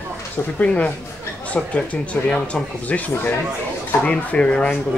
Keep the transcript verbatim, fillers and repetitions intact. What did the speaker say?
So if we bring the subject into the anatomical position again, so the inferior angle